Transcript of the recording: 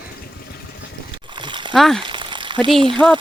พอดีโอ้